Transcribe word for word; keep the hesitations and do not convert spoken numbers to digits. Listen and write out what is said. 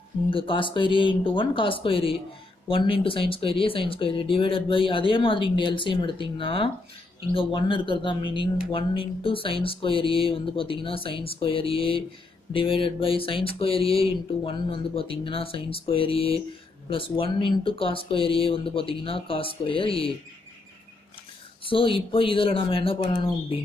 இங்கே cos square A into one cos square A one into sine square A sine square A divided by அதே மாதிரி இங்கே LCM எடுத்திங்கன்னா இங்கே one இருக்கிறது தான் meaning one into sine square A வந்து பார்த்தீங்கன்னா sine square A divided by sine square A into one வந்து பார்த்தீங்கன்னா sine square A plus one into cos square A வந்து பார்த்தீங்கன்னா cos square ஏ. ஸோ இப்போ இதில் நம்ம என்ன பண்ணணும் அப்படின்னா.